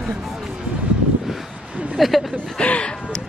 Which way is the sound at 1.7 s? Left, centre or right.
Right.